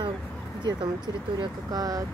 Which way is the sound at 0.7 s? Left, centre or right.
Right.